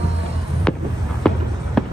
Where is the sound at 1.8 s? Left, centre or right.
Centre.